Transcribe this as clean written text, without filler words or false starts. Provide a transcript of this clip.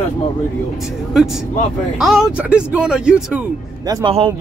Touch my radio. My thing. Oh, this is going on YouTube. That's my home.